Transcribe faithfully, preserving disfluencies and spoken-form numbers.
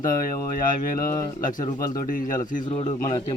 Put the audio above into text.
యాభై వేలు లక్ష రూపాయలతోటి ఇవాళ సీసీ రోడ్డు మన.